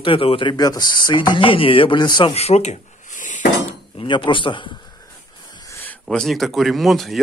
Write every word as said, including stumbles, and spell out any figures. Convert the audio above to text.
Вот это вот, ребята, соединение, я, блин, сам в шоке. У меня просто возник такой ремонт. Я